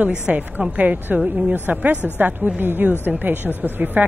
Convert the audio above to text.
Safe compared to immunosuppressives that would be used in patients with refractory.